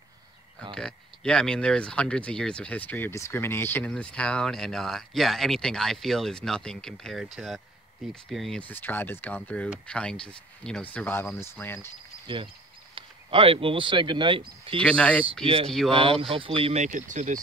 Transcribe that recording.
Okay. Yeah, I mean, there's hundreds of years of history of discrimination in this town, and yeah, anything I feel is nothing compared to the experience this tribe has gone through trying to survive on this land. Yeah. All right, well, we'll say goodnight. Peace. Good night. Peace to you all. And hopefully you make it to this.